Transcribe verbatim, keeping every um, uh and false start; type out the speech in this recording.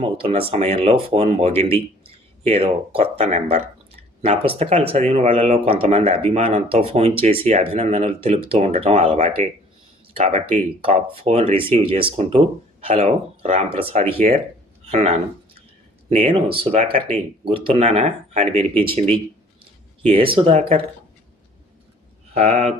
అవుతున్న సమయంలో ఫోన్ మోగింది. ఏదో కొత్త నెంబర్. నా పుస్తకాలు చదివిన వాళ్ళలో కొంతమంది అభిమానంతో ఫోన్ చేసి అభినందనలు తెలుపుతూ ఉండటం అలవాటే. కాబట్టి కా ఫోన్ రిసీవ్ చేసుకుంటూ, హలో, రాంప్రసాద్ here అన్నాను. నేను సుధాకర్ని, గుర్తున్నానా అని వినిపించింది. ఏ సుధాకర్?